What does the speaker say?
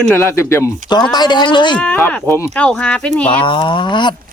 นั่นละเต็ม จองป้ายแดงเลย ๆครับผม 95เป็นเหตุ บาด